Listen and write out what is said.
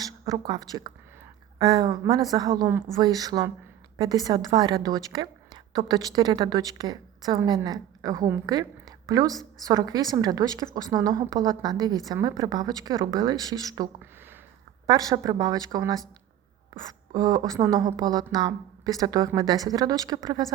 Рукавчик. В мене загалом вийшло 52 рядочки, тобто 4 рядочки це в мене гумки, плюс 48 рядочків основного полотна. Дивіться, ми прибавочки робили 6 штук. Перша прибавочка у нас основного полотна після того, як ми 10 рядочків пров'язали.